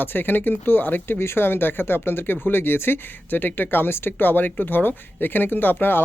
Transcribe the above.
আচ্ছা, এখানে কিন্তু আরেকটি বিষয় আমি দেখাতে আপনাদেরকে ভুলে গিয়েছি, যেটা একটা কামিজটা একটু আবার একটু ধরো। এখানে কিন্তু আপনারা।